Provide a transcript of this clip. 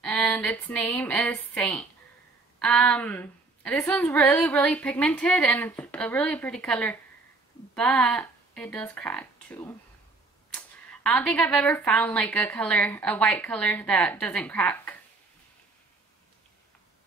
And its name is Saint. This one's really, really pigmented and it's a really pretty color, but it does crack too. I don't think I've ever found like a color, a white color that doesn't crack.